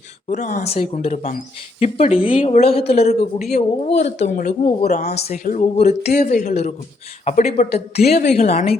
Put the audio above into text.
ஒரு ஆசை கொண்டிருப்பாங்க. இப்படி உலகத்தில் இருக்கக்கூடிய ஒவ்வொருத்தவங்களுக்கும் ஒவ்வொரு ஆசைகள், ஒவ்வொரு தேவைகள் இருக்கும். அப்படிப்பட்ட தேவைகள் அனைத்து.